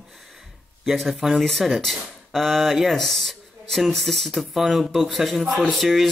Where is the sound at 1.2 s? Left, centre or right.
Centre.